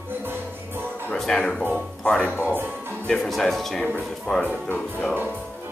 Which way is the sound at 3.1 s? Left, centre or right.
Centre.